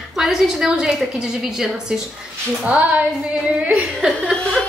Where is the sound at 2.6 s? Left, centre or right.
Centre.